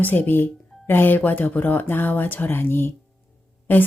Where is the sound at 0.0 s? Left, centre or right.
Left.